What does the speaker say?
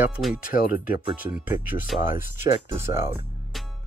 Definitely tell the difference in picture size. Check this out.